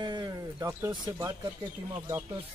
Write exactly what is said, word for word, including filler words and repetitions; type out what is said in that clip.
Doctors से बात करके, team of doctors.